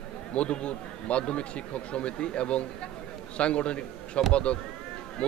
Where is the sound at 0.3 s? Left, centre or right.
Left.